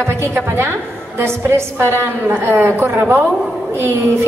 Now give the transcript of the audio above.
Cap aquí, cap allà, després faran Correbou i.